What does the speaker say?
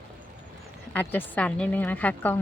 อาจจะสั่นนิดนึงนะคะกล้อง